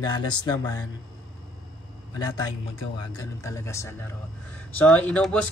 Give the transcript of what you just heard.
Minalas naman, wala tayong magawa. Ganun talaga sa laro. So, inubos.